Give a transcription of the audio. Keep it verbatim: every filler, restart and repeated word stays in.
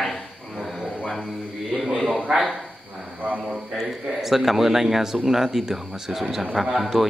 Một bộ bàn ghế, một phòng khách và một cái kệ. Rất cảm ơn anh Dũng đã tin tưởng và sử dụng sản phẩm chúng tôi.